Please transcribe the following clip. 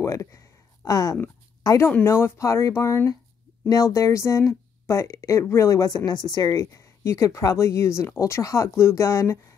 Wood. I don't know if Pottery Barn nailed theirs in, but it really wasn't necessary. You could probably use an ultra hot glue gun.